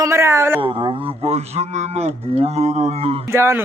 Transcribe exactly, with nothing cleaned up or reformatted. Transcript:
અમારા રવિભાઈ છે ને એનો બોલેરો લઈ જવાનું.